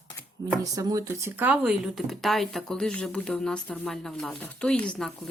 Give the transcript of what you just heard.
Мені самой то цікаво, і люди питають, та коли ж вже буде у нас нормальна влада? Хто її зна, коли.